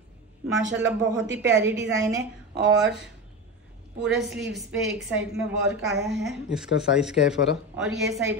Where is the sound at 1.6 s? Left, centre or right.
Centre.